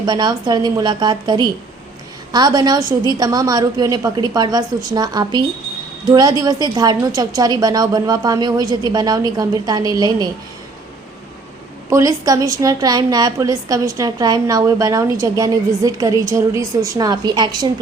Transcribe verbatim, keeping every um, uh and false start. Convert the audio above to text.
બનાવ સ્થળની મુલાકાત કરી આ બનાવ શોધી તમામ આરોપીઓને પકડી પાડવા સૂચના આપી. ધોળા દિવસે ધાડનો ચકચારી બનાવ બનવા પામ્યો હોય, જેથી બનાવની ગંભીરતાને લઈને police commissioner crime, નાયબ police commissioner crime નાઓએ બનાવની જગ્યાની વિઝિટ કરી જરૂરી સૂચના આપી એક્શન.